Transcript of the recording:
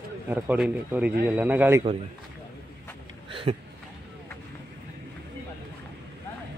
Recording ଟିକେ କରିଛି ହେଲେ ନା ଗାଳି କରିବେ।